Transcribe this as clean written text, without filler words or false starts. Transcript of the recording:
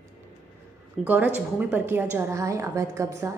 गौरक्ष भूमि पर किया जा रहा है अवैध कब्जा।